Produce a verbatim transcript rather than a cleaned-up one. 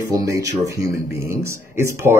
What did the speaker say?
Nature of human beings. It's part